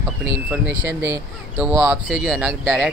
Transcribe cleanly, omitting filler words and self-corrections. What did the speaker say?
अपनी इन्फॉर्मेशन दें तो वो आपसे जो है ना डायरेक्ट।